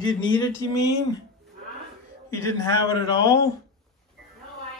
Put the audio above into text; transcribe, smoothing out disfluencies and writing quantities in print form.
You didn't eat it, you mean? Huh? You didn't have it at all? No, I